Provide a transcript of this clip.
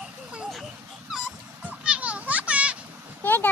Here.